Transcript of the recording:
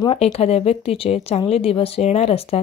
जेव्हा एखाद्या व्यक्तीचे चांगले दिवस येणार असतात.